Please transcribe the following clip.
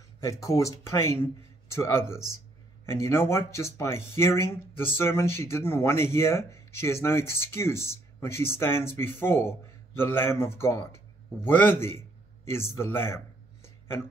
Had caused pain to others. And you know what? Just by hearing the sermon she didn't want to hear, she has no excuse when she stands before the Lamb of God. Worthy is the Lamb. And